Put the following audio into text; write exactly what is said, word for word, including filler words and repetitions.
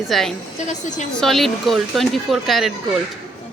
Design. 这个四千五。 Solid gold, twenty four carat gold.